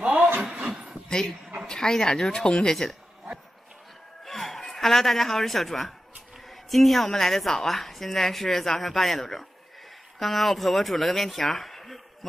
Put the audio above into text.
哎，差一点就冲下去了。Hello，大家好，我是小庄。今天我们来的早啊，现在是早上8点多钟。刚刚我婆婆煮了个面条。我。